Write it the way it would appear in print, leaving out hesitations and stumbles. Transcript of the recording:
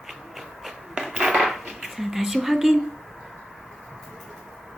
자, 다시 확인.